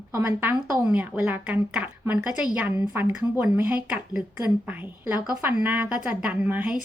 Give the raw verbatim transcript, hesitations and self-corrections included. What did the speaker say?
พอมันตั้งตรงเนี่ยเวลาการกัดมันก็จะยันฟันข้างบนไม่ให้กัดลึกเกินไป แล้วก็ฟันหน้าก็จะดันมาให้